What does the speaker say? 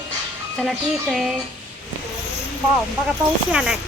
चला ठीक आहे. बघा पाऊस आलाय.